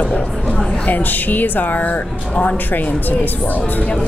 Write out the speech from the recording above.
And she is our entree into this world.